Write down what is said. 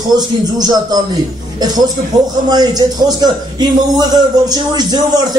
Խոսքը ինձ ուժ է տալի, այդ խոսքը փոխում է ինձ, այդ խոսքը իմ ուղեղը вообще ուրիշ ձևով արդեն։